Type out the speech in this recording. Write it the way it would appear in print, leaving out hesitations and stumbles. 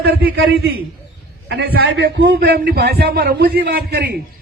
કરી હતી અને સાહેબે ખૂબ એમની ભાષામાં રમૂજી વાત કરી.